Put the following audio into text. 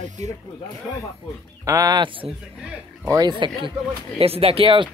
Caipira cruzado, só vapor. Ah, sim. Olha esse aqui. Esse daqui é o